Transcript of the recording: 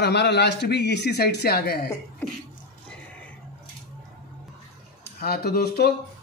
हमारा लास्ट भी इसी साइड से आ गया है। हाँ तो दोस्तों।